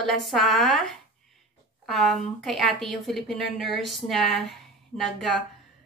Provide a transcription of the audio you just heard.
Sa kay ate, yung Filipino nurse na nag